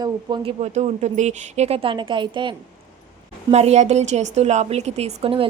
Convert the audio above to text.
ఉప్పొంగిపోతూ ఉంటుంది. ఇక తనకైతే మర్యాదలు చేస్తూ లోపలికి తీసుకుని.